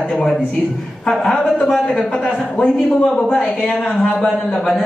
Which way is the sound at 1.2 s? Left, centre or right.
Centre.